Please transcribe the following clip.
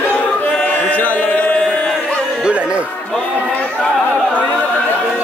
দুই লাইনে।